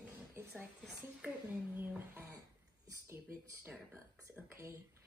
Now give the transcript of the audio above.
It's like the secret menu at stupid Starbucks, okay?